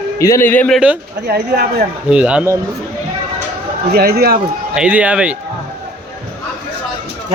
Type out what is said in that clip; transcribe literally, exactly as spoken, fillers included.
ఇదేనా? ఇదేం రేటు? అది ఐదు యాభై అన్న. నువ్వు దాన్న. ఇది ఐదు యాభై. ఐదు యాభై.